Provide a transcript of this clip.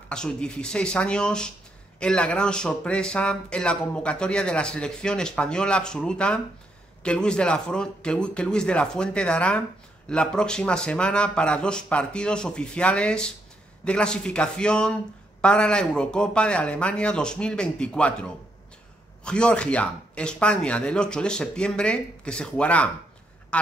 A sus 16 años, es la gran sorpresa en la convocatoria de la selección española absoluta que Luis de la Fuente dará la próxima semana para dos partidos oficiales de clasificación para la Eurocopa de Alemania 2024. Georgia, España del 8 de septiembre, que se jugará a